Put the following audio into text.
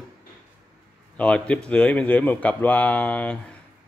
Rồi tiếp dưới bên dưới một cặp loa.